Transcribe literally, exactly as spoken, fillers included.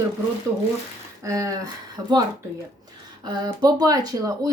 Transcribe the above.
Бутерброд того е, вартує. Е, побачила ось.